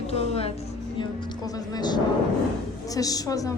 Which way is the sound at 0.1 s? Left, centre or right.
Centre.